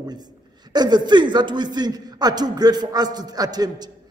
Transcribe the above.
With, and the things that we think are too great for us to attempt.